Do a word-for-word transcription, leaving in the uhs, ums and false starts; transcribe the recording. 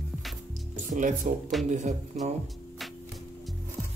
So let's open this up now.